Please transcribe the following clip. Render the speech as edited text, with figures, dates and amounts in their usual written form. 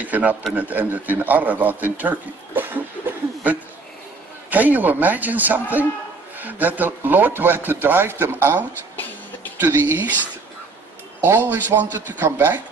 Taken up and it ended in Ararat in Turkey. But can you imagine something? That the Lord who had to drive them out to the east always wanted to come back.